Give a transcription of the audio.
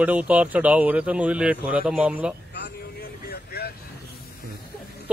बड़े उतार चढ़ाव हो रहे थे, नहीं लेट हो रहा था मामला।